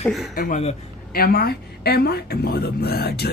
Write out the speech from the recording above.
Am I the mad?